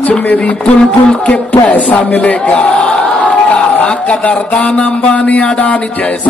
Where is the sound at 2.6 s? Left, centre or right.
Left.